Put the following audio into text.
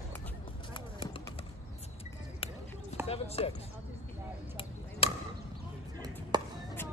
7-6.